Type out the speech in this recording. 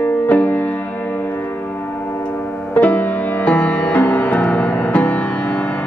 (no speech)